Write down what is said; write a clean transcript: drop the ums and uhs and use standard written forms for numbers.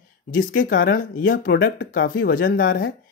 जिसके कारण यह प्रोडक्ट काफ़ी वजनदार है।